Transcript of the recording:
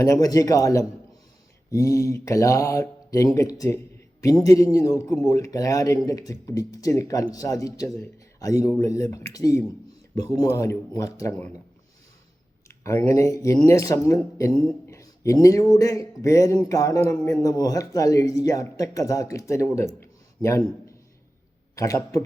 അനവധി കാലം ഈ കലാരംഗത്ത് പിന്തിരിഞ്ഞ് നോക്കുമ്പോൾ കലാരംഗത്ത് പിടിച്ചു നിൽക്കാൻ സാധിച്ചത് അതിനോടുള്ള ഭക്തിയും ബഹുമാനവും മാത്രമാണ്. അങ്ങനെ എന്നിലൂടെ കുബേരൻ കാണണം എന്ന മോഹത്താൽ എഴുതിയ ആട്ടക്കഥാകൃത്തിനോട് ഞാൻ കടപ്പെട്ടു.